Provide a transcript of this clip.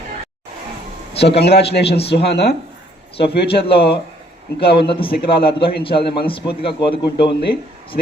So congratulations Suhana. So ఫ్యూచర్లో ఇంకా ఉన్నత శిఖరాలు అధిరోహించాలని మనస్ఫూర్తిగా కోరుకుంటూ ఉంది.